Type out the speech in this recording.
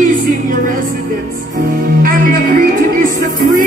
In your residence and agree to disagree.